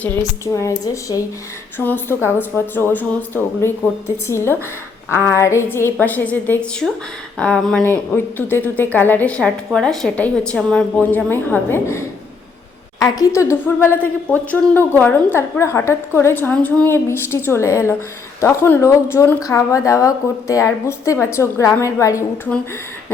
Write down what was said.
Registry ম্যারেজের সেই সমস্ত কাগজপত্র ওই সমস্ত ওগুলোই করতেছিল। আর এই যে এই পাশে যে দেখছো, মানে ওই তুতে তুতে কালারের শার্ট পরা, সেটাই হচ্ছে আমার বোন জামাই হবে। একই তো দুপুরবেলা থেকে প্রচণ্ড গরম, তারপরে হঠাৎ করে ঝমঝমিয়ে বৃষ্টি চলে এলো। তখন লোকজন খাওয়া দাওয়া করতে, আর বুঝতে পারছো গ্রামের বাড়ি উঠোন।